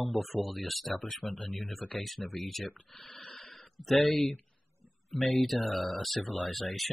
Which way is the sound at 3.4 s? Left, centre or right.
Left.